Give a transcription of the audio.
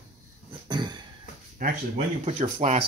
Actually, when you put your flask